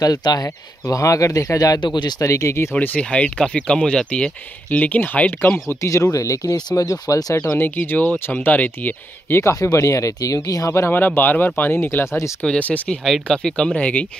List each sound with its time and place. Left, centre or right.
0.0 s speech: left
0.8 s speech: left
2.2 s speech: left
2.7 s speech: left
5.8 s speech: left
7.5 s speech: left
9.6 s speech: left
10.7 s speech: left
11.0 s speech: left
12.4 s speech: left
13.0 s speech: centre